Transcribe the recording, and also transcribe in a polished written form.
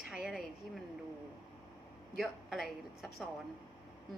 ใช้อะไรที่มันดู เยอะอะไรซับซ้อน